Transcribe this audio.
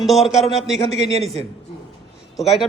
হওয়ার কারণে আপনি এখান থেকে নিয়ে নিছেন। তো গাড়িটা।